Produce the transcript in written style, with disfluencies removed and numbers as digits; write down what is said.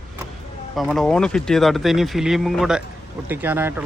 അപ്പോൾ നമ്മുടെ on fit ചെയ്ത് അടുത്ത ഇനി ഫിലിമും കൂടെ ഒട്ടിക്കാനായിട്ടുള്ള.